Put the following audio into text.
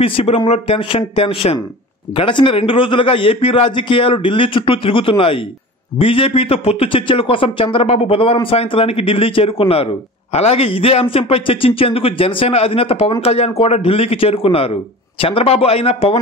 శిబిరంలో tension tension. గడచిన 2 రోజులుగా ఏపీ రాజకీయాలు ఢిల్లీ చుట్టూ తిరుగుతున్నాయి. బీజేపీతో పొత్తు చర్చల కోసం చంద్రబాబు బుధవారం సాయంత్రానికి ఢిల్లీ చేరుకున్నారు. అలాగే ఇదే అంశంపై చర్చించేందుకు జనసేన అధినేత పవన్ కళ్యాణ్ కూడా ఢిల్లీకి చేరుకున్నారు. చంద్రబాబు అయినా పవన్